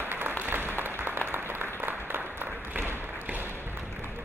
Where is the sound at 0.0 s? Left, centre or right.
Right.